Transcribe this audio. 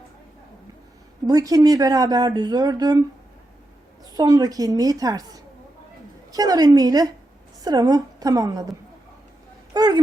Bu iki ilmeği beraber düz ördüm. Sonraki ilmeği ters. Kenar ilmeğiyle sıramı tamamladım. Örgüm.